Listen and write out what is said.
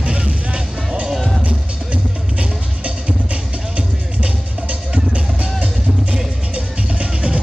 Uh-oh.